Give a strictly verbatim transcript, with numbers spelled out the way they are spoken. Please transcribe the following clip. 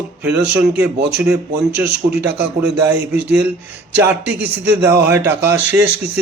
ফেডারেশনকে বছরে পঞ্চাশ কোটি টাকা করে দেয় এফএসডিএল। চারটি কিস্তিতে দেওয়া হয় টাকা। শেষ কিস্তি।